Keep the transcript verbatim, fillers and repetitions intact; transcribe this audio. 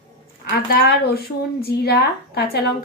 আদা, রসুন, জিরা, কাঁচা লঙ্কা।